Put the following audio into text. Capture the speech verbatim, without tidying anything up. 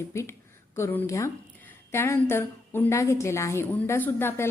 पीठ करून घ्या. त्यानंतर उंडा घेतलेला आहे. उंडासुद्धा आपल्याला.